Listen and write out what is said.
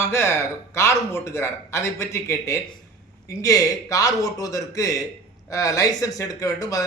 காரும் ஓட்டுகிறார். அதை பற்றி கேட்டேன். இங்கே கார் ஓட்டுவதற்கு லைசன்ஸ் எடுக்க வேண்டும்.